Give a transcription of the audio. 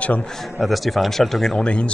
Schon, dass die Veranstaltungen ohnehin